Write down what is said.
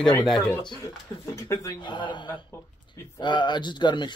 Know when that hits. It's a good thing you let him know before. I just gotta make sure.